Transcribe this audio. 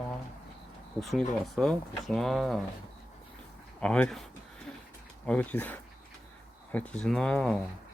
복숭이도 왔어? 복숭아. 아이고, 아이고, 지순아.